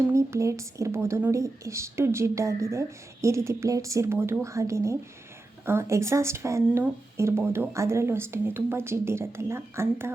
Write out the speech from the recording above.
Chimney plates ಇರ್ಬೋದು, ನೋಡಿ ಎಷ್ಟು ಜಿಡ್ಡಾಗಿದೆ. ಈ ರೀತಿ ಪ್ಲೇಟ್ಸ್ ಇರ್ಬೋದು, ಹಾಗೆಯೇ ಎಕ್ಸಾಸ್ಟ್ ಫ್ಯಾನ್ನು ಇರ್ಬೋದು, ಅದರಲ್ಲೂ ಅಷ್ಟೇ ತುಂಬ ಜಿಡ್ಡಿರುತ್ತಲ್ಲ ಅಂಥ.